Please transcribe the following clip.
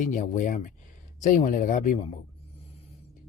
အင်္ကျီဝယ်ရမယ်စက်ရုံကလည်းတကားပေးမှာမဟုတ်။